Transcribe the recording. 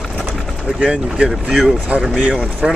Again, you get a view of Jaramillo in front